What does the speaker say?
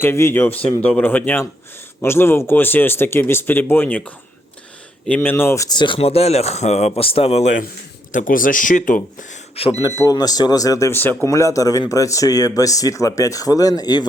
Таке відео, всім доброго дня. Можливо, в когось є ось такий безперебойник. Именно в цих моделях поставили таку защиту, щоб не повністю розрядився акумулятор. Він працює без світла 5 хвилин і